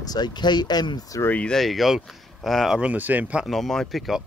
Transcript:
It's a KM3, there you go. I run the same pattern on my pickup.